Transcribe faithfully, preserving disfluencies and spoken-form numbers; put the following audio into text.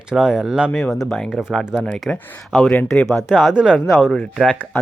ஆக்சுவலாக எல்லாமே வந்து பயங்கர ஃப்ளாட் தான் நினைக்கிறேன். அவர் என்ட்ரியை பார்த்து அதுலேருந்து அவருடைய ட்ராக்.